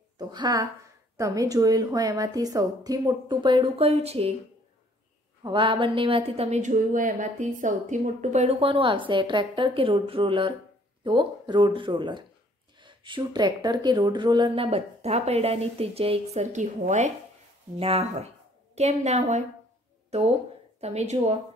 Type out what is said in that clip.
તો હા. તમે જોયેલ હોય એમાંથી સૌથી મોટું પૈડું કયું છે? હવે આ બંનેમાંથી તમે જોયું હોય એમાંથી સૌથી મોટું પૈડું કોનું આવશે, ટ્રેક્ટર કે રોડ રોલર? તો રોડ રોલર. શું ટ્રેક્ટર કે રોડ રોલરના બધા પૈડાની ત્રિજ્યા એક સરખી હોય? ના હોય. કેમ ના હોય? તો તમે જુઓ.